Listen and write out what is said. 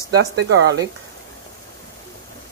That's the garlic.